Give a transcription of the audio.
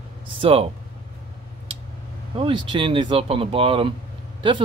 So, I always chain these up on the bottom. Definitely.